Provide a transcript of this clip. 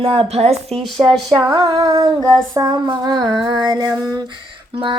നഭസി ശശാങ്കസമാനം.